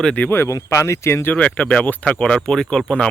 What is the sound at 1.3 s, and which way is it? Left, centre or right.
Speech, left.